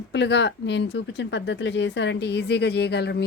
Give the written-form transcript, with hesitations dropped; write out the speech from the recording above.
సింపుల్గా నేను చూపించిన పద్ధతిలో చేశారంటే ఈజీగా చేయగలరు.